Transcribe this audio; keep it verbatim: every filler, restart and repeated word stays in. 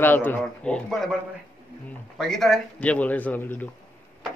Tuh. Oh, boleh, boleh, boleh. Hmm. Pakai gitar ya? Dia boleh sambil duduk.